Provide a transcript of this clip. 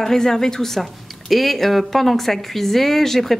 Réserver tout ça. Et pendant que ça cuisait, j'ai préparé